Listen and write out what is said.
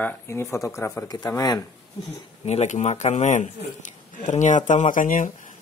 Ini fotografer kita, men. Ini lagi makan, men. Ternyata makannya.